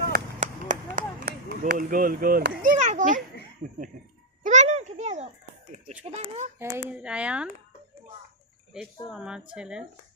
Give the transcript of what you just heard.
গোল গোল গোল। এই রায়ান, এই তো আমার ছেলে।